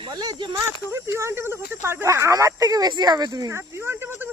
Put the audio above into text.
বলে যে মা, তুমি পিউ আন্টির মতো হতে পারবে না। আমার থেকে বেশি হবে তুমি। হ্যাঁ, পিউ আন্টির মতো।